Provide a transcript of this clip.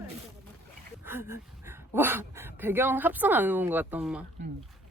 와, 배경 합성 안 해놓은 것 같다, 엄마. 응.